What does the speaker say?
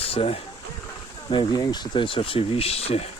Największy to jest oczywiście.